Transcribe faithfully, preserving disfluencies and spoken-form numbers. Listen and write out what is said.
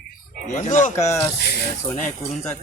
बंधू. का सोन्या कुरूंचा.